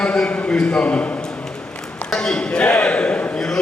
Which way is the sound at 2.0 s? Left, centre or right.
Centre.